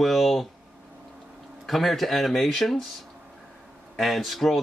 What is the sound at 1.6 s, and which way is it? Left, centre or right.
Speech, centre.